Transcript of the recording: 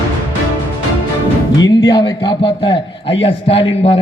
இந்தியாவை காப்பாத்த ஐயா ஸ்டாலின்.